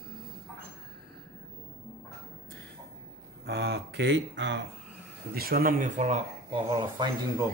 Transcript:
Okay, this one nao mifala finding lo